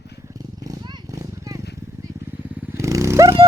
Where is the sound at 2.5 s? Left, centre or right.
Centre.